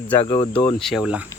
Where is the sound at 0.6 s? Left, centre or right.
Centre.